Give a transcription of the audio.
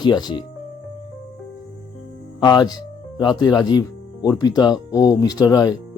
আছে। আজ রাতে রাজীব, অর্পিতা ও মিস্টার রায়।